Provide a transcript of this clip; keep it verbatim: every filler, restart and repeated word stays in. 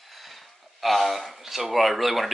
Uh, so what I really want to do.